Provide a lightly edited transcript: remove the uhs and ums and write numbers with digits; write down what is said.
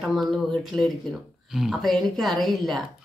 വന്ന് വീട്ടിലിരിക്കുന്നു. അപ്പം എനിക്കറിയില്ല.